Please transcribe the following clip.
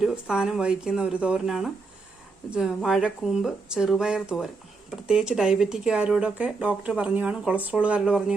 ഒരു സ്ഥാനം വഹിക്കുന്ന ഒരു തോരനാണ് വാഴക്കൂമ്പ് ചെറുപയർ തോരൻ. പ്രത്യേകിച്ച് ഡയബറ്റിക്കുകാരോടൊക്കെ ഡോക്ടർ പറഞ്ഞു കാണും, കൊളസ്ട്രോളുകാരോട് പറഞ്ഞു.